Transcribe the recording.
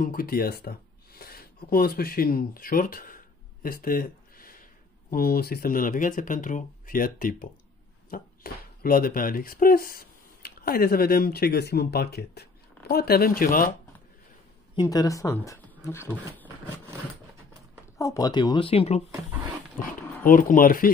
În cutia asta. Cum am spus și în short, este un sistem de navigație pentru Fiat Tipo. Da? Luat de pe AliExpress. Haideți să vedem ce găsim în pachet. Poate avem ceva interesant. Nu știu. Sau poate e unul simplu. Nu știu. Oricum ar fi,